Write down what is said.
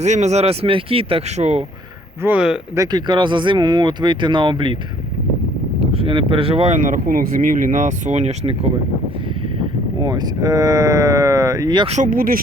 Зими зараз м'які, так що бджоли декілька разів за зиму можуть вийти на обліт. Так що я не переживаю на рахунок зимівлі на соняшникове. Ось. Якщо буде